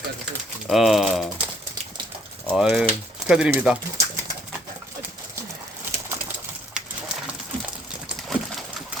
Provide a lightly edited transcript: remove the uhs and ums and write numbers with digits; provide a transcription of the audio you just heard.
아유, 축하드립니다.